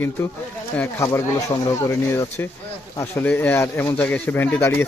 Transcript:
কিন্তু খাবারগুলো সংগ্রহ করে নিয়ে যাচ্ছে। আসলে আর এমন জায়গায় এসে ভ্যানটি দাঁড়িয়ে।